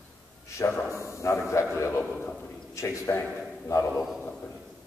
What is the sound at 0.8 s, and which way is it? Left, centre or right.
A man's voice, left.